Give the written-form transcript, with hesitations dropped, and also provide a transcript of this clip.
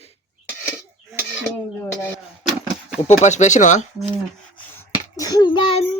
ఉప్పు పసుపు వేసినవా?